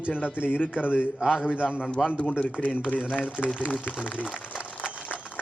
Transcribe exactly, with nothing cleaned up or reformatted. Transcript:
என்னிடத்திலே இருக்கிறது. ஆகவேதான் நான் வாழ்ந்து கொண்டிருக்கிறேன் என்பதை இந்த நேரத்திலே தெரிவித்துக் கொள்கிறேன்.